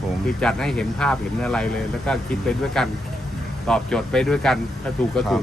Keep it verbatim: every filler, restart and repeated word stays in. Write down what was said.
ผม คือจัดให้เห็นภาพเห็นอะไรเลย แล้วก็คิดไปด้วยกัน ตอบโจทย์ไปด้วยกัน ถ้าถูกก็ถูก